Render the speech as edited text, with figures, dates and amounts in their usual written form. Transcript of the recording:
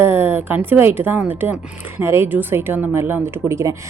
Conceive ஆகிட்டு தான் வந்துட்டு நிறைய ஜூஸ் ஐட்டம் அந்த மாதிரிலாம் வந்துட்டு குடிக்கிறேன்.